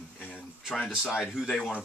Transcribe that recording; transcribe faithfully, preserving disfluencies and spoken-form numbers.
And try and decide who they want to.